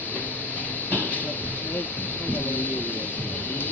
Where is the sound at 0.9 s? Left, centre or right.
Left.